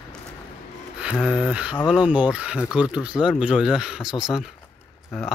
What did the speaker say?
Avvalambor ko'rib turibsizlar, bu joyda asosan.